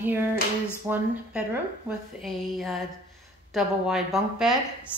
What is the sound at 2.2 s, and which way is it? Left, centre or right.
Speech, centre.